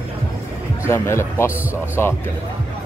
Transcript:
Sehän meille passaa, saakeli.